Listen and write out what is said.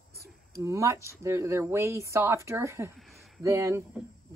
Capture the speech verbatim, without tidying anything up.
Much, they're, they're way softer than